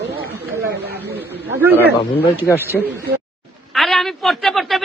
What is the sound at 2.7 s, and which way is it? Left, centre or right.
A man's voice, centre.